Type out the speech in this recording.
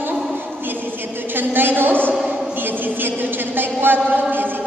1782, 1784,